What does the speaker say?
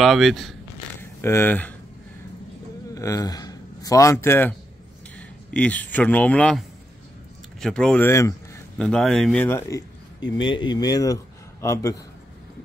Pozdraviti fante iz Črnomlja, čeprav ne vem nadaljnje imena, ampak.